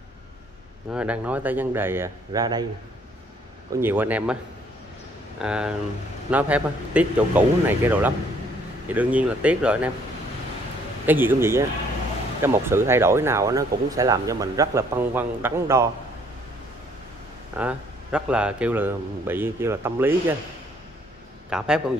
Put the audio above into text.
Nó đang nói tới vấn đề ra đây, có nhiều anh em á nói phép á, tiếc chỗ cũ này kia đồ lắm. Thì đương nhiên là tiếc rồi anh em, cái gì cũng vậy á, cái một sự thay đổi nào nó cũng sẽ làm cho mình rất là phân vân đắn đo, rất là kêu là bị kêu là tâm lý chứ. Cả phép cũng.